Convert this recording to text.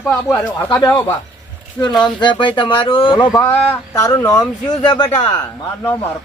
આબુ અરે હરકા બેહો ભા. શું નામ છે ભાઈ તમારું? બોલો ભા. તારું નામ શું છે બેટા? માર નામ.